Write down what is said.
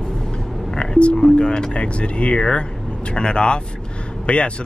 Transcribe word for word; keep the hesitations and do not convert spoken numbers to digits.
All right, so I'm gonna go ahead and exit here and turn it off. But yeah, so